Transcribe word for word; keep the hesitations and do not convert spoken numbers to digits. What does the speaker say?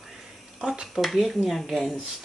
Odpowiednia gęstość.